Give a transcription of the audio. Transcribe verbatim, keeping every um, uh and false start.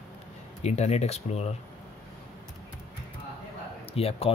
Internet explorer, ये आपका।